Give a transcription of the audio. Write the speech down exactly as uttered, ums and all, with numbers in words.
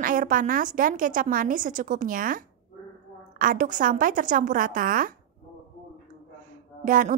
Air panas dan kecap manis secukupnya. Aduk sampai tercampur rata. Dan